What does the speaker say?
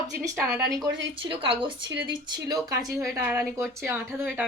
জিনিস টানাটানি করে দিচ্ছিল, কাগজ ছিঁড়ে দিচ্ছিল, কাঁচি ধরে টানাটানি করছে, আঠা ধরে।